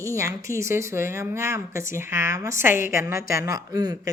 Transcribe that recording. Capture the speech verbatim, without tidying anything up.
อิหยังที่สวยๆงามๆก็สิหามาใส่กันเนาะจ้ะเนาะ อื้อ ก็